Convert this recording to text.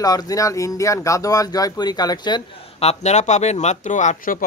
Original Indian Gadwal Jaipuri collection আপনারা পাবেন মাত্র 800।